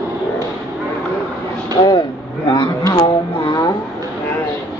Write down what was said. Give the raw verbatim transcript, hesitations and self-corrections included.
Oh, way down there.